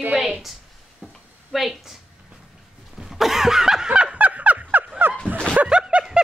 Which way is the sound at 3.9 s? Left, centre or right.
Right.